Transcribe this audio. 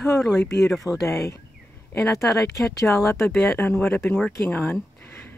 Totally beautiful day, and I thought I'd catch y'all up a bit on what I've been working on.